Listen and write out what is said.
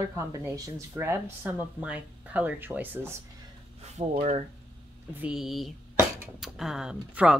Combinations, grabbed some of my color choices for the frog.